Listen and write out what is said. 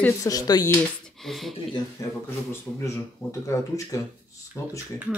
Что есть. Вот смотрите, я покажу просто поближе. Вот такая тучка с кнопочкой.